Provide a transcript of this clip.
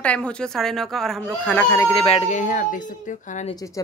Time हो चुका है 9:30 का और हम लोग खाना खाने के लिए बैठ गए हैं। आप देख सकते हो खाना नीचे चल।